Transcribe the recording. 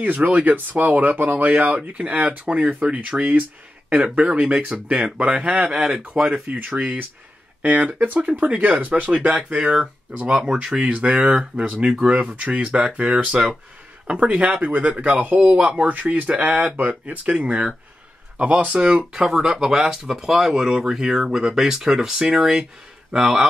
Trees really get swallowed up on a layout. You can add 20 or 30 trees and it barely makes a dent, but I have added quite a few trees and it's looking pretty good, especially back there. There's a lot more trees there. There's a new grove of trees back there, so I'm pretty happy with it. I got a whole lot more trees to add, but it's getting there. I've also covered up the last of the plywood over here with a base coat of scenery. Now,